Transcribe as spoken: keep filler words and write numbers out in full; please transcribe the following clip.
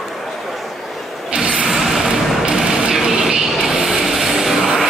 手ほどき。